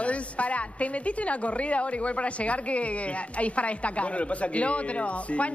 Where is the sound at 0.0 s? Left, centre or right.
Left.